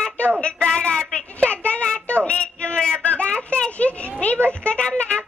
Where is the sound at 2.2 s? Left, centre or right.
Left.